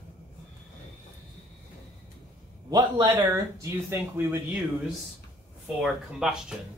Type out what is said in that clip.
What letter do you think we would use for combustion?